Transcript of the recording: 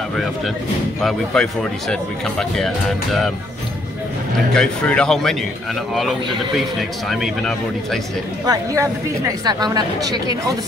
Very often, but we both already said we come back here and go through the whole menu, and I'll order the beef next time, even though I've already tasted it. Right, you have the beef next time. I'm gonna have the chicken or the